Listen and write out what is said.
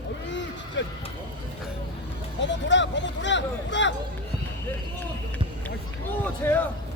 어휴 진짜. 범호 돌아, 범호 돌아, 돌아. 오, 쟤야.